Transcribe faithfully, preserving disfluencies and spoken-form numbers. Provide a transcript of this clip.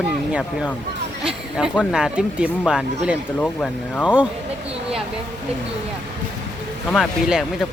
เงียบๆพี่น้อง แต่คนหน้าติ้มๆบานอยู่ไปเล่นตลกบานเอ้า ตะกี้เงียบเลยตะกี้เงียบ เขามาปีแรกมีแต่